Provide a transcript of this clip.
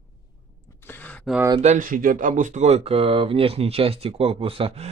Дальше идет обустройка внешней части корпуса.